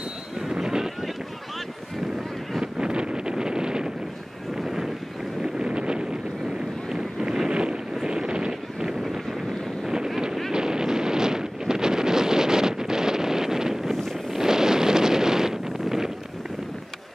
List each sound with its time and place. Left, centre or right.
0.5 s wind noise: centre
2.6 s wind noise: centre
5.4 s wind noise: centre